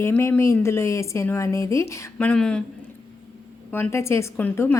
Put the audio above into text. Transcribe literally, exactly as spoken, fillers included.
ఏమేమి ఇందులో వేసాను అనేది మనము వంట చేసుకుంటూ.